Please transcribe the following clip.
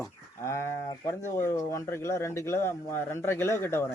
குறைஞ்சது ஒரு 1.5 kilo, 2 kilo, 2.5 kilo கிட்ட வரும்.